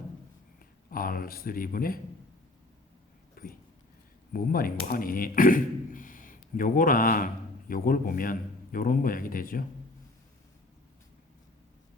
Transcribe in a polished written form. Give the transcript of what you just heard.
R3분의 V. 뭔 말인고 하니 요거랑 요걸 보면 요런 모양이 되죠.